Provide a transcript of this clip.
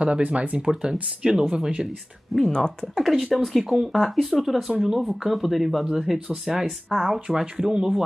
cada vez mais importantes, de novo evangelista. Minota. Acreditamos que com a estruturação de um novo campo derivado das redes sociais, a alt-right criou um novo